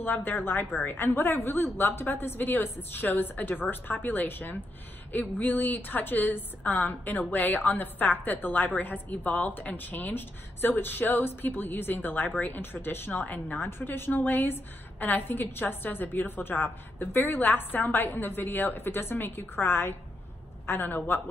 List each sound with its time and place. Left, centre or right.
0.0 s a woman's voice: left